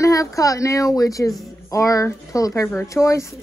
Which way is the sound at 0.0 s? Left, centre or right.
Centre.